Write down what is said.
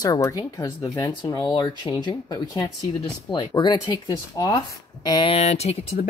Are working because the vents and all are changing, but we can't see the display. We're going to take this off and take it to the